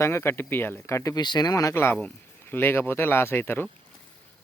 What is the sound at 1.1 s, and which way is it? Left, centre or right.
Speech, left.